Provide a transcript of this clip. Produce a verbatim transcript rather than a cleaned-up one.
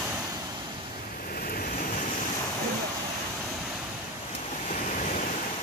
(no speech)